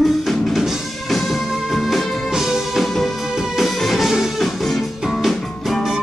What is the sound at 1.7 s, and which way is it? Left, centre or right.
Music, centre.